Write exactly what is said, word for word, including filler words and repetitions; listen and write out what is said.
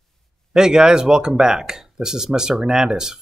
Hey guys, welcome back. This is Mister Hernandez.